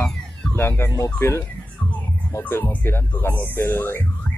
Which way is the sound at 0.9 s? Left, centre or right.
Left.